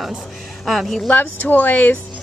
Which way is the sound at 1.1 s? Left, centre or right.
Left.